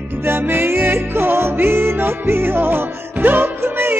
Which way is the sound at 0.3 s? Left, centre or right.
Right.